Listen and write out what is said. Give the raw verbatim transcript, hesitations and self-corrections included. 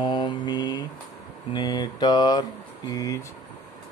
Denominator is.